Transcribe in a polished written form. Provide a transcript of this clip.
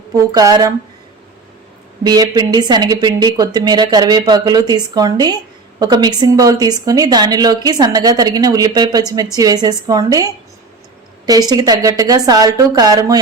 ఉప్పు, కారం, బియ్యపిండి, శనగపిండి, కొత్తిమీర, కరివేపాకులు తీసుకోండి. ఒక మిక్సింగ్ బౌల్ తీసుకుని దానిలోకి సన్నగా తరిగిన ఉల్లిపాయ, పచ్చిమిర్చి వేసేసుకోండి. టేస్ట్కి తగ్గట్టుగా సాల్టు, కారము.